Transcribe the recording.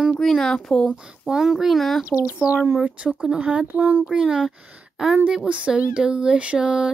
Green apple, one green apple, farmer took and had one green apple, and it was so delicious.